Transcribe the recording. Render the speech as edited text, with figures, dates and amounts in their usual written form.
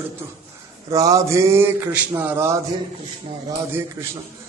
Radhe Krishna, Radhe Krishna, Radhe Krishna.